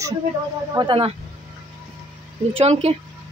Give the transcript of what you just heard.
Вот она. Девчонки.